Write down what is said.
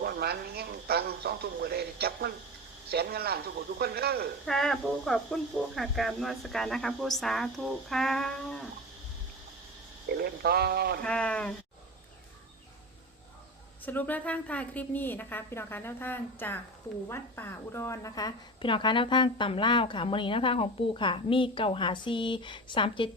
มันเงี้ยตัง2 ทุ่มก็ได้จับมันแสนเงินล้านทุกคนทุกคนเด้อ ค่ะ ปู่ขอบคุณปู่ค่ะกราบนมัสการนะคะ ปู่สาธุค่ะ เจริญพร ค่ะ สรุปแนวทางท้ายคลิปนี้นะคะ พี่น้องคะแนวทางจากปู่วัดป่าอุดรนะคะ พี่น้องคะแนวทางตำลาวค่ะมื้อนี้แนวทางของปู่ค่ะ มี954 37